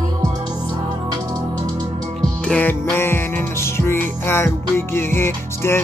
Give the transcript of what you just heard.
Dead man in the street, how did we get here? Standing.